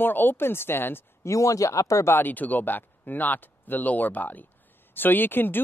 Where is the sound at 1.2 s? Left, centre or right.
Left.